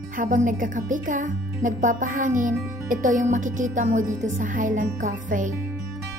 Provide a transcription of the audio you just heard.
Habang nagkakape ka, nagpapahangin, ito yung makikita mo dito sa Highland Cafe.